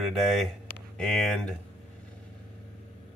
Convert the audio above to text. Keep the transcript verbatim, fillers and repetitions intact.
Today, and.